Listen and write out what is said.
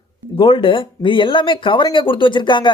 Gold மீதி எல்லாமே கவரிங்க கொடுத்து வச்சிருக்காங்க.